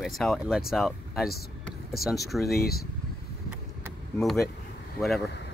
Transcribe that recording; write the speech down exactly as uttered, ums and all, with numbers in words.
It's how it lets out. I just, just unscrew these, move it, whatever.